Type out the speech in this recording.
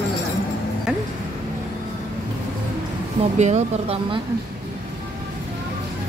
Teman-teman. Mobil pertama.